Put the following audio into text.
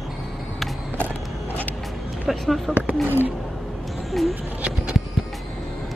But it's not focusing.